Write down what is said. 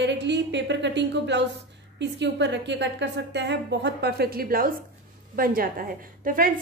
Directly paper cutting को blouse piece के ऊपर रख के कट कर सकते हैं, बहुत परफेक्टली ब्लाउज बन जाता है। तो फ्रेंड्स।